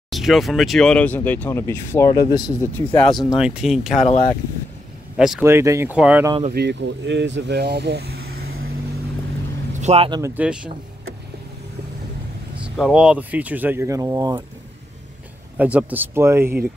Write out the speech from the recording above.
It's Joe from Ritchey Autos in Daytona Beach, Florida. This is the 2019 Cadillac Escalade that you inquired on. The vehicle is available. It's Platinum Edition. It's got all the features that you're going to want. Heads-up display, heated